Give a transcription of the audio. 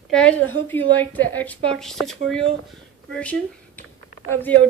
Guys, I hope you liked the Xbox tutorial version of the.